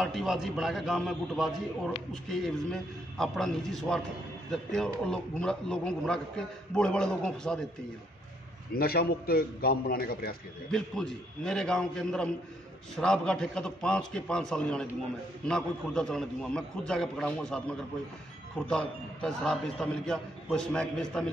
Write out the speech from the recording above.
पार्टीबाजी बनाकर गांव में गुटबाजी और उसके एवज में अपना निजी स्वार्थ रखते हैं और लोगों को गुमराह करके बड़े बड़े लोगों को फंसा देते हैं ये लोग। नशा मुक्त गांव बनाने का प्रयास किया जाए। बिल्कुल जी, मेरे गांव के अंदर हम शराब का ठेका तो 5 के 5 साल नहीं आने दूंगा मैं, ना कोई खुर्दा चलाने दूंगा। मैं खुद जाकर पकड़ाऊंगा साथ में, अगर कोई खुर्दा चाहे शराब बेचता मिल गया, कोई स्मैक बेचता मिल।